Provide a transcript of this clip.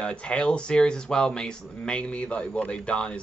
Tales series as well. Mainly, like what they've done is